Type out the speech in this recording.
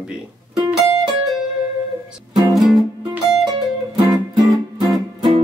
B.